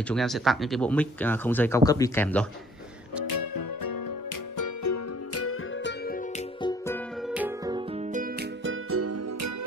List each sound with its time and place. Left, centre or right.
0.1 s speech: centre
3.3 s music: left
4.6 s music: left
6.6 s music: centre
7.3 s music: centre; by 9.7 s right